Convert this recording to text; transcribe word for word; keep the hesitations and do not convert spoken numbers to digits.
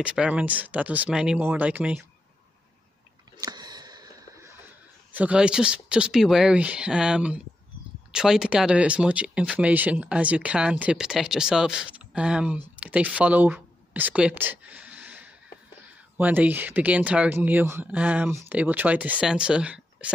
Experiments, that was many more like me. So guys, just, just be wary. Um, try to gather as much information as you can to protect yourself. Um, they follow a script. When they begin targeting you, um, they will try to censor,